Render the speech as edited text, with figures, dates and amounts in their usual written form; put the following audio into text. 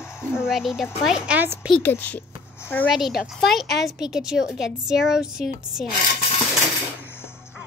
We're ready to fight as Pikachu. We're ready to fight as Pikachu against Zero Suit Samus.